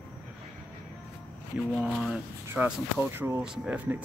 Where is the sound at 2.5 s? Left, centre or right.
Right.